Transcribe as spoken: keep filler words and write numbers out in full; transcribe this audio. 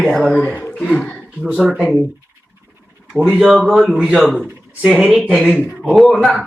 কি? কি গোসল ঠেঙি উড়ি যাও গো, উড়ি যাও গো, সেহেরি ঠেঙি। ও না।